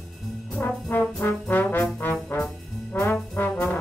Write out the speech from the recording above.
(no speech)